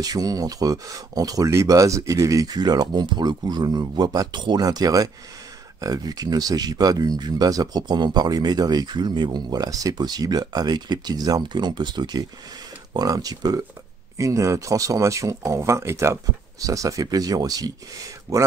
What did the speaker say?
Entre les bases et les véhicules. Alors bon, pour le coup, je ne vois pas trop l'intérêt, vu qu'il ne s'agit pas d'une base à proprement parler, mais d'un véhicule. Mais bon, voilà, c'est possible avec les petites armes que l'on peut stocker. Voilà un petit peu une transformation en 20 étapes. Ça fait plaisir aussi. Voilà.